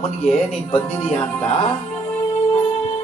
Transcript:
ಅಮ್ಮನಿಗೆ ನೀನ್ ಬಂದಿದೀಯಾ ಅಂತ.